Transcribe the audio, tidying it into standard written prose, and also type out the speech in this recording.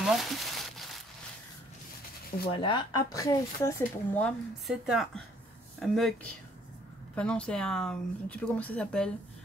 Voilà. Après, ça c'est pour moi. C'est un mug. Enfin non, c'est un... Je ne sais plus comment ça s'appelle.